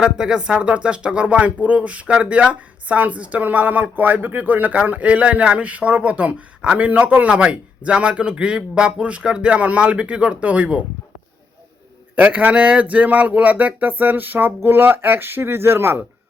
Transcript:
থেকে ছাড় দেওয়ার চেষ্টা করবো। আমি পুরস্কার দিয়া সাউন্ড সিস্টেমের মালামাল ক্রয় বিক্রি করি না, কারণ এই লাইনে আমি সর্বপ্রথম। আমি নকল না ভাই যে আমার কোনো গ্রিপ বা পুরস্কার দিয়ে আমার মাল বিক্রি করতে হইব। এখানে যে মালগুলা দেখতেছেন সবগুলো এক সিরিজের মাল।